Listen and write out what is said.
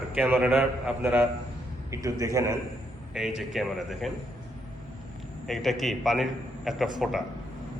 ক্যামেরাটা আপনারা একটু দেখে নেন। এই যে ক্যামেরা দেখেন, এটা কি পানির একটা ফোঁটা।